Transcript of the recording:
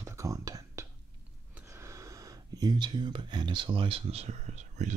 The content. YouTube and its licensors